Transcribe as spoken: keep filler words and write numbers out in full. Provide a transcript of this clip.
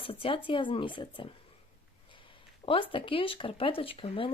Асоціація з місяцем. Ось такі шкарпеточки у мене.